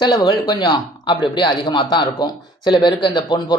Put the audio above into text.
செலவுகள் கொஞ்சம் அப்படி இப்படி அதிகமாக தான் இருக்கும். சில பேருக்கு இந்த பொன்